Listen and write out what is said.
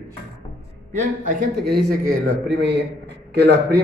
Bien, hay gente que dice que lo exprime.